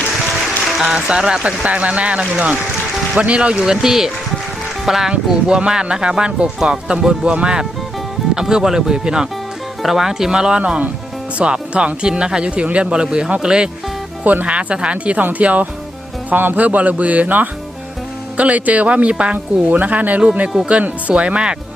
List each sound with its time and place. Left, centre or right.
0.6 s music: centre
0.9 s speech: centre
1.5 s speech: right
3.6 s speech: centre; by 15.6 s right
16.3 s speech: right
19.6 s speech: right